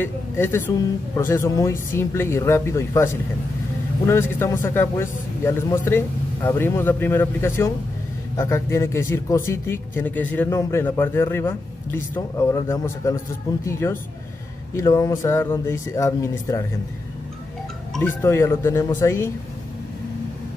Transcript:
Este es un proceso muy simple y rápido y fácil, gente. Una vez que estamos acá, pues ya les mostré, abrimos la primera aplicación. Acá tiene que decir Cocitic, tiene que decir el nombre en la parte de arriba. Listo, ahora le damos acá los tres puntillos y lo vamos a dar donde dice administrar, gente. Listo, ya lo tenemos ahí.